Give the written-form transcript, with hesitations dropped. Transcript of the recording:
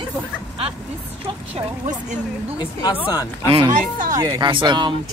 This structure was in It's Hassan. Hassan. Yeah, he's Hassan.